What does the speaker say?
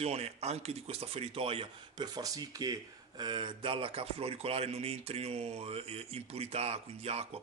Anche di questa feritoia per far sì che dalla capsula auricolare non entrino impurità, quindi acqua,